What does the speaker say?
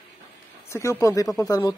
Isso aqui eu plantei para plantar no meu